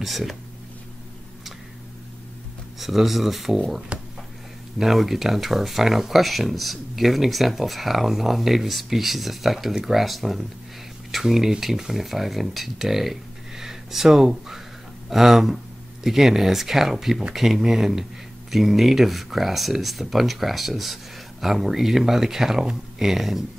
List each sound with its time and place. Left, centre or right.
0.0 s speech: centre
2.8 s speech: centre
3.9 s a sound: right
4.7 s speech: centre